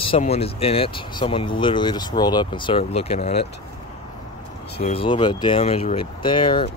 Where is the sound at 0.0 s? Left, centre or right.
Left.